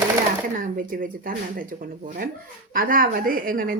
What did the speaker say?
நான் வச்சு வச்சு தான் நான் தைச்சு கொண்டு போகிறேன். அதாவது எங்கள்.